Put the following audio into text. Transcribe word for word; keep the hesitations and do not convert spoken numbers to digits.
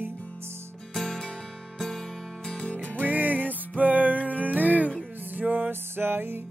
It whisper, lose your sight.